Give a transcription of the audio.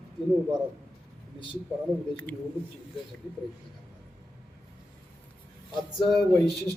ताकदीनं उभा राहून निश्चितपणानं उद्याची निवडणूक जिंकण्यासाठी प्रयत्न करणार आहे. आजचं वैशिष्ट्य.